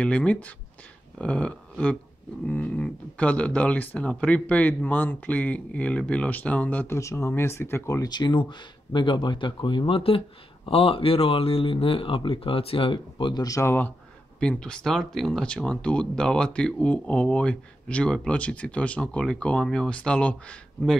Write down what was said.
Limit. Da li ste na prepaid, monthly ili bilo šta, onda točno namjestite količinu megabajta koju imate, a vjerovali ili ne, aplikacija podržava pin to start i onda će vam tu davati u ovoj živoj pločici točno koliko vam je ostalo.